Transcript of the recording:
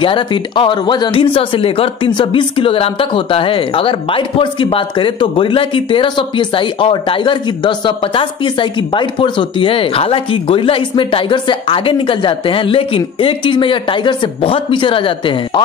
11 feet और वजन 300 से लेकर 320 किलोग्राम तक होता है। अगर बाइट फोर्स की बात करें तो गोरिल्ला की 1300 PSI और टाइगर की 1050 PSI की बाइट फोर्स होती है। हालांकि गोरिल्ला इसमें टाइगर से आगे निकल जाते हैं, लेकिन एक चीज में यह टाइगर से बहुत पीछे रह जाते हैं।